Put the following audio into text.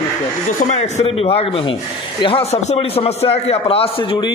तो दोस्तों मैं एक्सरे विभाग में हूँ। यहाँ सबसे बड़ी समस्या है कि अपराध से जुड़ी।